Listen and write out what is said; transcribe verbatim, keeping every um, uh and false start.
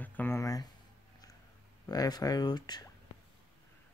Come on, man. Verify root.